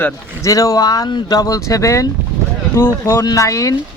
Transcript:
0177249।